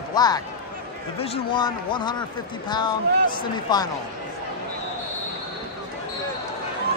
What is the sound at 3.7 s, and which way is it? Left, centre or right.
Speech, centre.